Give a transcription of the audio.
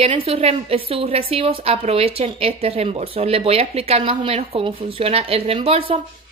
Tienen sus recibos, aprovechen este reembolso. Les voy a explicar más o menos cómo funciona el reembolso.